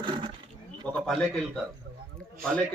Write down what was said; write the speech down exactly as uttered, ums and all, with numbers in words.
ఒక పల్లెకి వెళ్తారు. పల్లెకి.